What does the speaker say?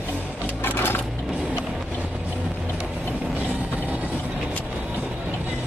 (no speech)